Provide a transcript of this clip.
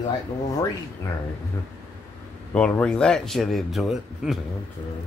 Like the Wolverine. All right. You want to bring that shit into it? Okay.